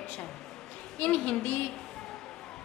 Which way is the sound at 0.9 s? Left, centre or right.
Left.